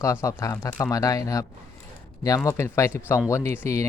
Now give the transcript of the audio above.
ก็สอบถามทักเข้ามาได้นะครับ ย้ำว่าเป็นไฟ 12 โวลต์ DC.